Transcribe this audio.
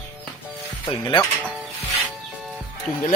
ตื่นกันแล้ว ตื่นกันแล้ว